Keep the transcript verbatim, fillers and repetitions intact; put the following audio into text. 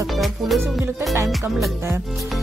लगता है और फूलों से मुझे लगता है टाइम कम लगता है।